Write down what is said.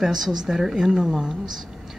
Vessels that are in the lungs.